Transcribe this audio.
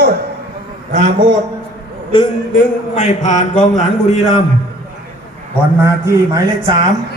ปราโมท ดึงไม่ผ่านกองหลังบุรีรัมย์ บอลมาที่หมายเลข3